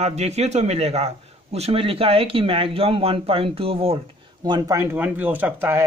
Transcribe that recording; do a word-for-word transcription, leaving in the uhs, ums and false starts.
आप देखिए तो मिलेगा, उसमें लिखा है कि maximum one point two volt, one point one भी हो सकता है।